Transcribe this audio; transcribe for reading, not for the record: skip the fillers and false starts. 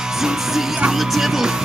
You see, I'm the devil.